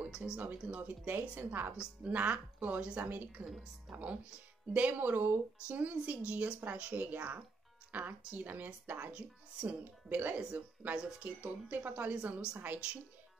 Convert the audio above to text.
899,10 centavos na Lojas Americanas, tá bom? Demorou 15 dias pra chegar aqui na minha cidade. Sim, beleza. Mas eu fiquei todo o tempo atualizando o site.